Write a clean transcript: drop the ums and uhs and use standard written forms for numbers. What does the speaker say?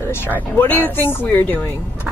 What do you think we are doing?